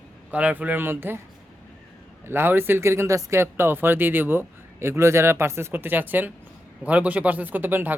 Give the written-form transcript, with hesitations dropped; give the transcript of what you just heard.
কালারফুলের মধ্যে। লাহোরি সিল্কের কিন্তু আজকে একটা অফার দিয়ে দেবো। এগুলো যারা পারচেস করতে চাচ্ছেন ঘরে বসে পারচেস করতে পারেন। ঢাকা।